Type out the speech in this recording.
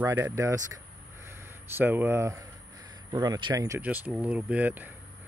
Right at dusk. So we're going to change it just a little bit.